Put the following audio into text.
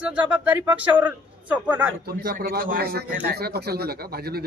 जबाबदारी पक्षावर सोपवणार. तुमचा प्रभाग दुसऱ्या पक्षाला दिला का, भाजपला?